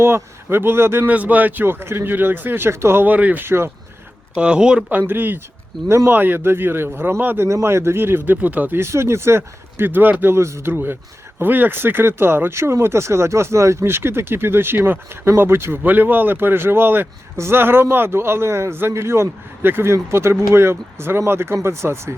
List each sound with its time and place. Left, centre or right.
0.0 s speech: right
1.0 s speech: right
3.1 s speech: right
3.4 s speech: right
4.4 s speech: centre
4.9 s speech: right
7.4 s speech: right
8.8 s speech: right
10.3 s speech: right